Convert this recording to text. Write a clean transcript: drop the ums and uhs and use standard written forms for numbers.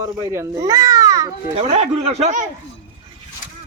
বাইরে। না। এবারে গুরু।